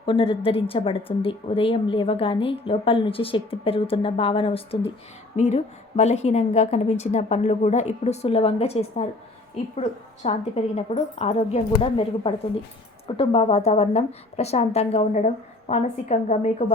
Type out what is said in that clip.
పునరుద్ధరించబడుతుంది. ఉదయం లేవగానే లోపల నుంచి శక్తి పెరుగుతున్న భావన వస్తుంది. మీరు బలహీనంగా కనిపించిన పనులు కూడా ఇప్పుడు సులభంగా చేస్తారు. ఇప్పుడు శాంతి పెరిగినప్పుడు ఆరోగ్యం కూడా మెరుగుపడుతుంది. కుటుంబ వాతావరణం ప్రశాంతంగా ఉండడం మానసికంగా మీకు.